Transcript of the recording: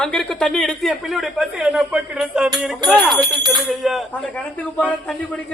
அங்க இருக்க தண்ணி எடுத்து என் பிள்ளையுடைய பசியை நான் போக்கிறேன் சாமி. எனக்கு வழி மட்டும் சொல்லுங்க ஐயா. அந்த கிணத்துக்கு போற தண்ணி குடிக்க.